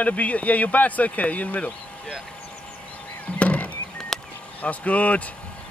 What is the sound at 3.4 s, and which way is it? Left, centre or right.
Music, left.